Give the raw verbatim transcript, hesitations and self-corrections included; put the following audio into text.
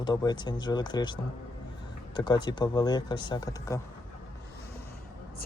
Подобається, ніж в електричному. Така, типа, велика, всяка така.